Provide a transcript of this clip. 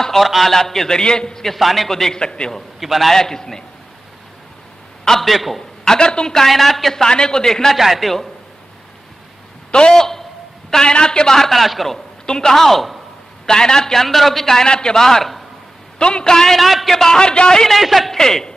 और आलात के जरिए उसके साने को देख सकते हो कि बनाया किसने। अब देखो, अगर तुम कायनात के साने को देखना चाहते हो तो कायनात के बाहर तलाश करो। तुम कहां हो? कायनात के अंदर हो कि कायनात के बाहर? तुम कायनात के बाहर जा ही नहीं सकते।